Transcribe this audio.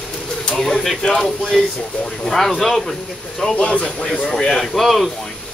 Oh, we're picked up. Throttle, please. Throttle's open. It's open. Close it, please. Where are we at? Closed.